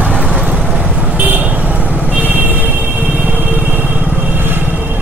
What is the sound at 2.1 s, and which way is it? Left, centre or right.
Vehicle, right.